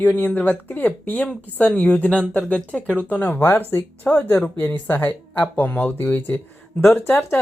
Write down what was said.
વિડીયોની અંદર વાત કરીએ, પીએમ કિસાન યોજના અંતર્ગત છે ખેડૂતોને વાર્ષિક 6000 રૂપિયાની સહાય આપવામાં આવતી હોય છે. દર ચાર ચાર.